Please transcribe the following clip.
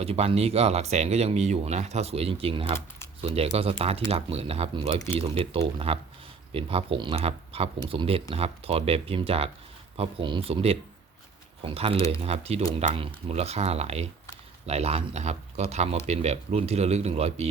ปัจจุบันนี้ก็หลักแสนก็ยังมีอยู่นะถ้าสวยจริงๆนะครับ ส่วนใหญ่ก็สตาร์ทที่หลักหมื่นนะครับ100 ปีสมเด็จโตนะครับ เป็นพระผงนะครับพระผงสมเด็จนะครับ ถอดแบบพิมพ์จากพระผงสมเด็จ ของท่านเลยนะครับ ที่โด่งดังมูลค่าหลาย หลายล้านนะครับ ก็ทำมาเป็นแบบรุ่นที่ระลึก 100 ปี